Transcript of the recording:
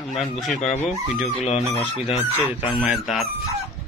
আমরা গোসল করাবো, ভিডিও করলে অনেক অসুবিধা হচ্ছে যে তার মায়ের দাঁত।